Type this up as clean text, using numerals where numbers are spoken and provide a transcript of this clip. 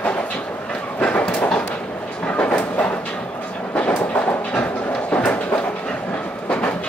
(no speech)